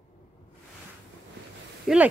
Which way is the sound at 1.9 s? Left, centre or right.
Centre.